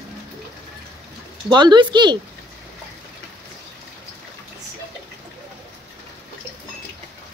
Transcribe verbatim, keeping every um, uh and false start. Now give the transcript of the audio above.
Ball दूँ इसकी?